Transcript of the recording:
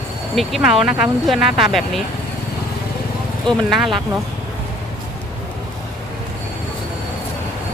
มิกกี้เมาส์นะคะเพื่อนๆหน้าตาแบบนี้ เออมันน่ารักเนาะ